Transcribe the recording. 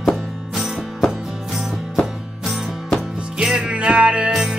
It's getting hotter.